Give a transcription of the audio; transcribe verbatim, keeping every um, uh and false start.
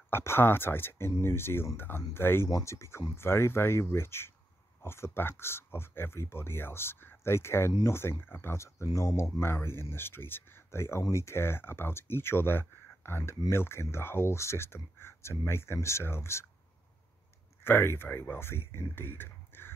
Apartheid in New Zealand, and they want to become very, very rich off the backs of everybody else. They care nothing about the normal Maori in the street. They only care about each other and milking the whole system to make themselves very, very wealthy indeed.